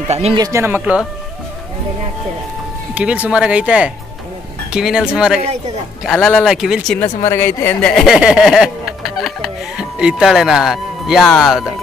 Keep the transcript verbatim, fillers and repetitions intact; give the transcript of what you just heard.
ಅಂತ. ನಿಮ್ಗೆ ಎಷ್ಟು ಜನ ಮಕ್ಕಳು? ಕಿವಿಲ್ ಸುಮಾರಾಗ ಐತೆ? ಕಿವಿನಲ್ಲಿ ಸುಮಾರಾಗ ಅಲ್ಲಲ್ಲ, ಕಿವಿಲ್ ಚಿನ್ನ ಸುಮಾರಾಗ ಐತೆ ಅಂದೆ. ಇತ್ತಾಳೆನಾ? ಯಾವ್ದು?